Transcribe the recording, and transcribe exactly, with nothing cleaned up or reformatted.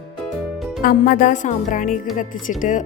അമ്മ ദാ സാമ്പ്രാണിയൊക്കെ കത്തിച്ചിട്ട്.